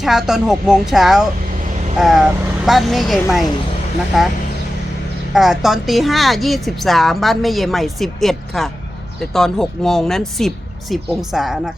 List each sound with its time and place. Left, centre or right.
0.0 s a woman's voice: centre
5.3 s a woman's voice: centre